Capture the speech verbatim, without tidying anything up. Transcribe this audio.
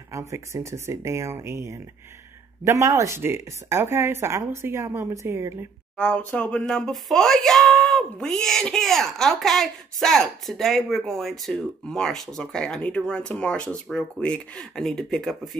I'm fixing to sit down and demolish this. Okay, so I will see y'all momentarily. October number four, y'all. We in here. Okay, so today we're going to Marshall's. Okay, I need to run to Marshall's real quick. I need to pick up a few.